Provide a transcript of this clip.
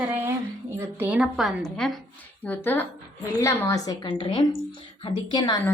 ಇವತ್ತೇನಪ್ಪ ಅಂದರೆ, ಇವತ್ತು ಎಳ್ಳಮಾವಾಸ್ಯೆ ಕಣ್ರಿ. ಅದಕ್ಕೆ ನಾನು.